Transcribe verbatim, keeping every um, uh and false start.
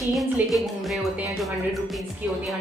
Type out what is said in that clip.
Chains लेके घूम रहे होते हैं जो हंड्रेड रुपीज़ की होती है।